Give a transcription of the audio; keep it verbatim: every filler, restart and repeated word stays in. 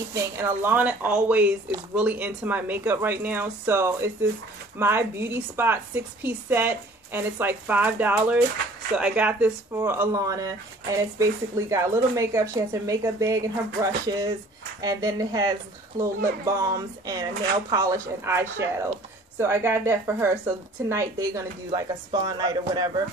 Thing, and Alana always is really into my makeup right now. So it's this My Beauty Spot six piece set, and it's like five dollars. So I got this for Alana, and it's basically got a little makeup. She has her makeup bag and her brushes, and then it has little lip balms and a nail polish and eyeshadow. So I got that for her. So tonight they're gonna do like a spa night or whatever.